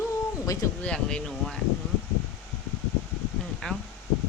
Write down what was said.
งไปทุกเรื่องเลยหนูอ่ะ เออเอา